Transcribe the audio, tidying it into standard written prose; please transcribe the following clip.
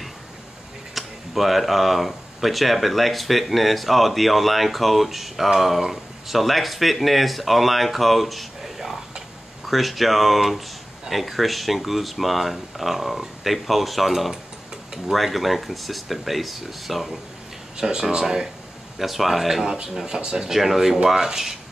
But yeah, but Lex Fitness, oh, the online coach. So Lex Fitness, online coach, Chris Jones, and Christian Guzman, they post on a regular and consistent basis. So since I that's why I carbs and no fats generally watch.